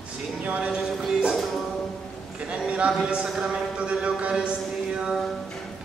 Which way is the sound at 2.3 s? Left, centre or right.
Right.